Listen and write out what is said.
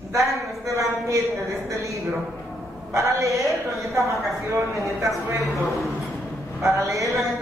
Darnos este banquete de este libro para leerlo en estas vacaciones, en este asueto, para leerlo en